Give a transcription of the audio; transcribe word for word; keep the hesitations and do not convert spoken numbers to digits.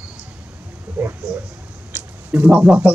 Come on, boy.